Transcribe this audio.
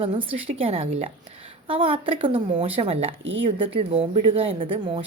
സൃഷ്ടിക്കാനാകില്ല. അവ അത്രയ്ക്കൊന്നും മോശമല്ല. ഈ യുദ്ധത്തിൽ ബോംബിടുക എന്നത്.